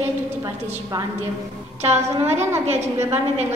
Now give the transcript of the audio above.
E tutti i partecipanti. Ciao, sono Marianna Via 5 Parma e vengo